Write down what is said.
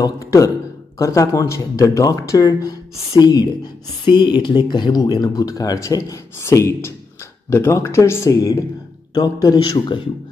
Doctor, કર્તા કોણ છે? The doctor said. સે એટલે કહેવું, એનો ભૂતકાળ છે said. The doctor said, ડોક્ટરે શું કહ્યું?